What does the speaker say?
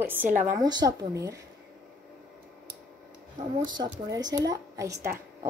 Pues se la vamos a poner. Vamos a ponérsela. Ahí está.